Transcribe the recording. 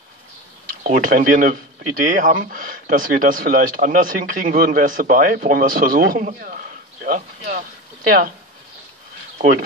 Gut, wenn wir eine Idee haben, dass wir das vielleicht anders hinkriegen würden, wärst du dabei? Wollen wir es versuchen? Ja. Ja? Ja. Ja. Gut.